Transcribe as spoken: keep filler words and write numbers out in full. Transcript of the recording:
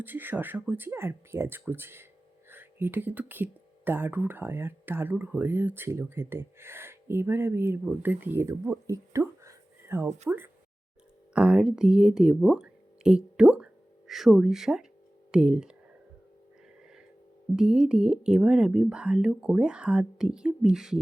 কুচি, শসা কুচি আর পেঁয়াজ কুচি। এটা কিন্তু খেতে দারুণ হয় আর দারুণ হয়েও ছিল খেতে। এবার আমি এর মধ্যে দিয়ে দেবো একটু লবণ আর দিয়ে দেব একটু সরিষার তেল। দিয়ে দিয়ে এবার আমি ভালো করে হাত দিয়ে মিশিয়ে।